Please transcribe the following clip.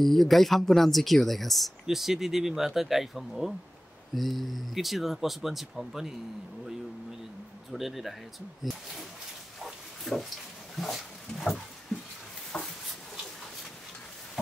यो गाई फार्मको नाम चाहिँ के हो दाइ खास? यो सेतीदेवी माता गाई फार्म हो। ए। कृषि तथा पशुपन्छी फार्म पनि हो, यो मैले जोडेरै राखेको छु।